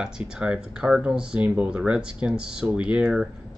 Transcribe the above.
Ty of the Cardinals, Zambo of the Redskins, Solier,